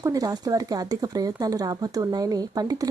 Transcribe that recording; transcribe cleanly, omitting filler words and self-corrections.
కొన్ని రాశుల వారికి ఆర్థిక ప్రయోజనాలు రాబోతూ ఉన్నాయని పండితులు.